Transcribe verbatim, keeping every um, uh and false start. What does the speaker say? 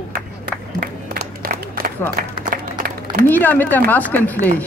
So. Nieder mit der Maskenpflicht.